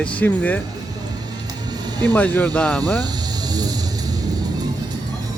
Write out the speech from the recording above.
Şimdi bir majör daha mı?